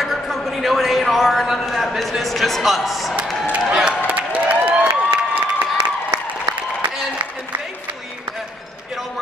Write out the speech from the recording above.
Record company, no A&R, none of that business, just us. Yeah. And thankfully, it all worked.